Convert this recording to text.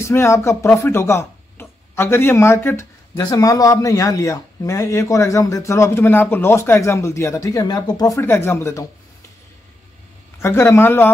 इसमें आपका प्रॉफिट होगा। तो अगर ये मार्केट, जैसे मान लो आपने यहाँ लिया, मैं एक और एग्जाम्पल देता, चलो अभी तो मैंने आपको लॉस का एग्जाम्पल दिया था, ठीक है, मैं आपको प्रॉफिट का एग्जाम्पल देता हूँ। अगर मान लो।